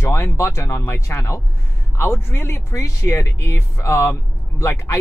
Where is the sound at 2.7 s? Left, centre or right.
Left.